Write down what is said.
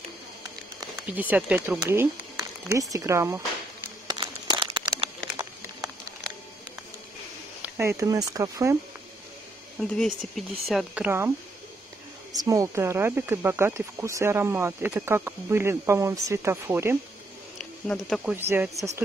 55 рублей, 200 граммов. А это Нескафе, 250 грамм. С молотой арабикой, богатый вкус и аромат. Это как были, по-моему, в светофоре. Надо такой взять за